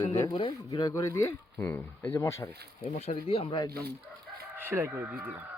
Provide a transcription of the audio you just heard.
সুন্দর করে গিরয় করে দিয়ে এই যে মশারি, এই মশারি দিয়ে আমরা একদম সেলাই করে দিয়ে দিলাম।